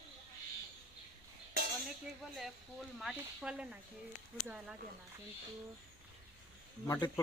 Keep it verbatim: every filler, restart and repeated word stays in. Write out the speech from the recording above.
অনেকেই বলে ফুল মাটির ফলে নাকি পূজা লাগে না, কিন্তু মাটির।